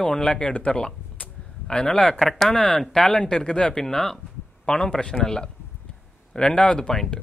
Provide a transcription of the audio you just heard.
1 lakh எடுத்துடலாம். அதனால் கரெக்டான டேலண்ட் இருக்குது அப்படின்னா பணம் பிரச்சனை இல்லை. ரெண்டாவது பாயிண்ட்.